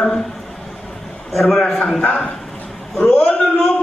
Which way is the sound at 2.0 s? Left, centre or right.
Left.